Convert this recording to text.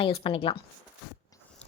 Use பண்ணிக்கலாம்.